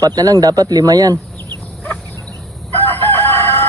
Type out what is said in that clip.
Apat na lang, dapat lima yan.